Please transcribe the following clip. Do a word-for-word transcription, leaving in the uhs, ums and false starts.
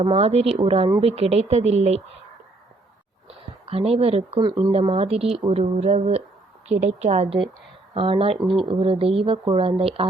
மாதிரி ஒரு அன்பு கிடைத்ததில்லை. அனைவருக்கும் இந்த மாதிரி ஒரு உறவு கிடைக்காது. ஆனால் நீ ஒரு தெய்வ குழந்தை.